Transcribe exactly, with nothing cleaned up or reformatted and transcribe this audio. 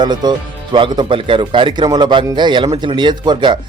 స్వాగతం పలికారు. కార్యక్రమంలో భాగంగా యలమంచిలి నియోజకవర్గ.